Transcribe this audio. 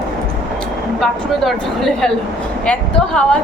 বাথরুমের দরজা খুলে গেল, এত হাওয়া।